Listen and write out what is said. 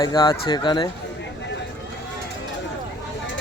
জায়গা আছে এখানে।